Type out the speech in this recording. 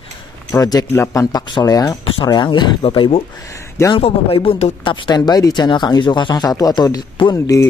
Project 8 Pak Soreang ya Bapak Ibu. Jangan lupa Bapak Ibu untuk tap standby di channel Kang Izo 01 ataupun di